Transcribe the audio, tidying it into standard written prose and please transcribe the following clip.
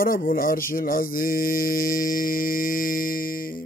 رب العرش العظيم.